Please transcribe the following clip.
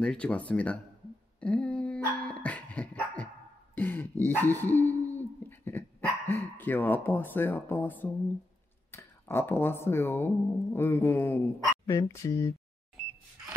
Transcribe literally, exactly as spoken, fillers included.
일찍 왔습니다. 이히히. 귀여워. 아빠 왔어요. 아빠 왔어. 아빠 왔어요. 어이구. 맴짓.